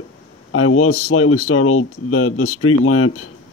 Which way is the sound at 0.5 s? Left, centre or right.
Left.